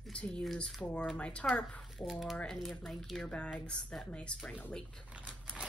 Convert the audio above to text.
to use for my tarp or any of my gear bags that may spring a leak.